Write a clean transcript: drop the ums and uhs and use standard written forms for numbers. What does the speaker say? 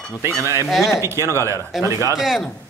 Não tem, é muito pequeno, galera. É muito pequeno.